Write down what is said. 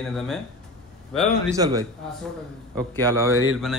તમે, બરાબર ને વિશાલભાઈ? હા, 100%. ઓકે, હાલો હવે રીલ બનાવી.